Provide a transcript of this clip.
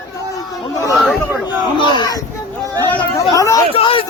আমার জয়।